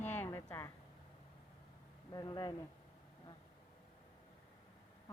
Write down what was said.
แฮงเลยจ้ะ เบิ่งเลยนี่